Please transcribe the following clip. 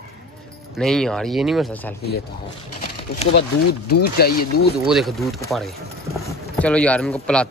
नहीं यार, ये नहीं मेरे साथ सेल्फी लेता हूँ। उसके बाद दूध, दूध चाहिए, दूध। वो देखो, दूध को पड़ गए। चलो यार, इनको पिलाते।